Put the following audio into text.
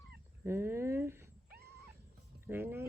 ไหนไหน